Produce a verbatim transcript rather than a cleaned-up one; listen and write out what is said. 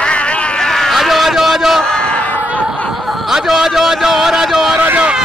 आ जाओ आ जाओ आ जाओ आ जाओ आ जाओ आ जाओ और आ जाओ और आ जाओ।